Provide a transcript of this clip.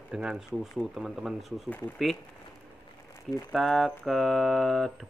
Dengan susu teman-teman, susu putih. Kita ke